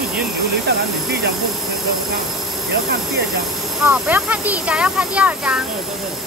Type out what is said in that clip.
已经留下来，你这张不看，你要看第二张。哦，不要看第一张，要看第二张。对对对。